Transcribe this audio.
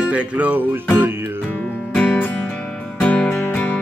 Stay close to you.